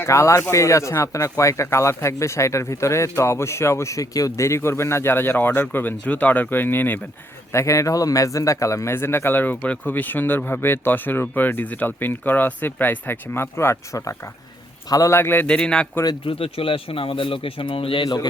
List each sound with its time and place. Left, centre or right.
0.0 s speech: left
7.5 s a man's voice: left
15.1 s speech: left
15.4 s a man's voice: centre
16.6 s a man's voice: left